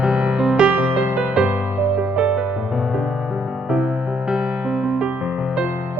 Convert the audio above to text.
(no speech)